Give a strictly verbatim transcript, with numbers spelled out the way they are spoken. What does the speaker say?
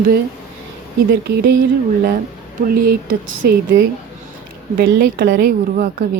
இதற்கு இடையில் உள்ள புள்ளியை டச் செய்து வெள்ளை கலரை உருவாக்க வேண்டும்.